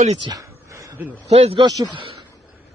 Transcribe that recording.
Policja. To jest gościu.